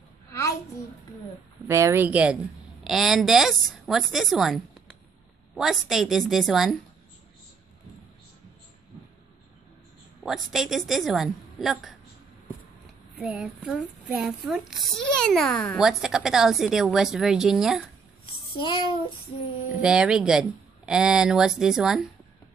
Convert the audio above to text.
Heidi. Very good. And this? What's this one? What state is this one? What state is this one? Look. West Virginia. What's the capital city of West Virginia? Very good. And what's this one?